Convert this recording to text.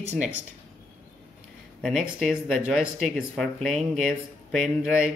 Next. The next is the joystick is for playing games, pen drive.